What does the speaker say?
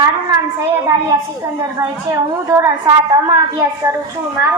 મારું નામ સૈયદ આલિયા સિકંદરભાઈ છે. હું ધોરણ 7 અમાં અભ્યાસ કરું છું. મારો